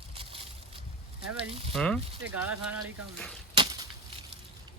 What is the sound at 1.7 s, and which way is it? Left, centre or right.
Speech, centre.